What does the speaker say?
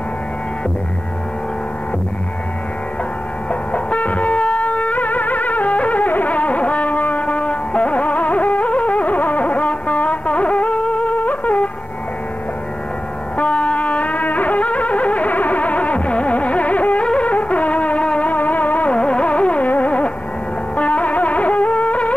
(no speech)